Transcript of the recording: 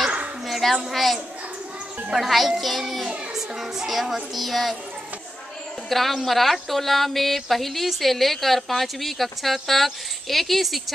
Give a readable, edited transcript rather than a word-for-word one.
एक मैडम है, पढ़ाई के लिए समस्या होती है। ग्राम मराठटोला में पहली से लेकर 5वीं कक्षा तक एक ही शिक्षक।